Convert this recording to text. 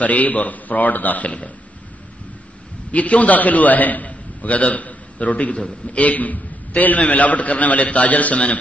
फरेब और फ्रॉड दाखिल है। ये क्यों दाखिल हुआ है? वो कहता रोटी की तो एक तेल में मिलावट करने वाले ताजर से मैंने।